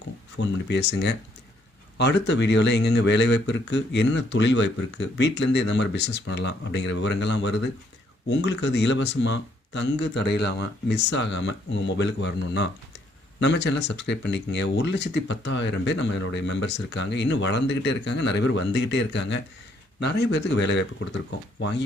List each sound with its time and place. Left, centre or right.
0.4 s speech: left